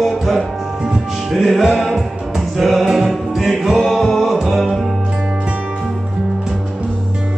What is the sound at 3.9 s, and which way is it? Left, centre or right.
Music, centre.